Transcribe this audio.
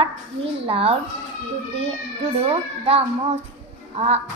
He loved to do the most.